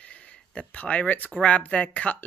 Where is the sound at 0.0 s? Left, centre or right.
Left.